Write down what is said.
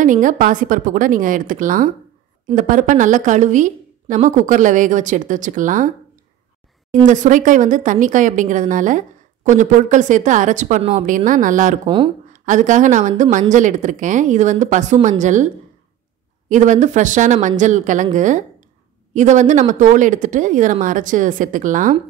நீங்கள் பாசிப்பருப்பு கூட நீங்கள் எடுத்துக்கலாம். இந்த பருப்பை நல்லா கழுவி நம்ம குக்கரில் வேக வச்சு எடுத்து வச்சுக்கலாம். இந்த சுரைக்காய் வந்து தண்ணிக்காய் அப்படிங்கிறதுனால கொஞ்சம் பொருட்கள் சேர்த்து அரைச்சி பண்ணோம் அப்படின்னா நல்லாயிருக்கும். அதுக்காக நான் வந்து மஞ்சள் எடுத்திருக்கேன். இது வந்து பசு மஞ்சள், இது வந்து ஃப்ரெஷ்ஷான மஞ்சள் கிழங்கு. இதை வந்து நம்ம தோல் எடுத்துகிட்டு இதை நம்ம அரைச்சி சேர்த்துக்கலாம்.